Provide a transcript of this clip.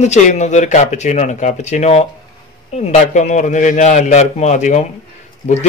ചെയ്യുന്നത് ഒരു കാപ്പച്ചീനോ ആണ്. കാപ്പച്ചീനോ ഉണ്ടാക്കുക എന്ന് പറഞ്ഞു കഴിഞ്ഞാൽ എല്ലാവർക്കും അധികം ബുദ്ധി.